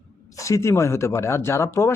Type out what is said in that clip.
স্মৃতিময় হতে পারে। আর যারা প্রবাস